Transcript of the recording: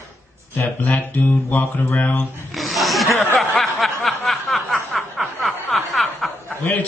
That black dude walking around. Where did